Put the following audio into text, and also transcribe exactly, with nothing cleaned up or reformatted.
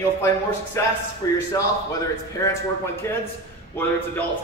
You'll find more success for yourself, whether it's parents working with kids, whether it's adults.